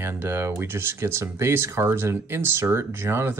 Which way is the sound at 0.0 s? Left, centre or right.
Centre.